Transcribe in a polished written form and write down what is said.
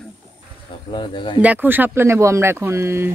দেখো শাপলা নেবো আমরা এখন।